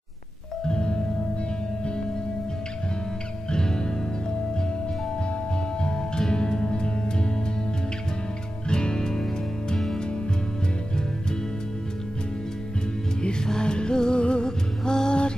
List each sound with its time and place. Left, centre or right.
0.7 s music: left
3.5 s music: left
5.8 s music: left
8.6 s music: left
13.5 s music: left